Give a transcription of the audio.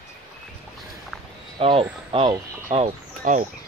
Oh, oh, oh, oh.